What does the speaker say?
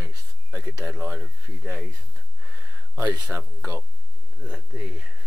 It's like a deadline of a few days, and I just haven't got the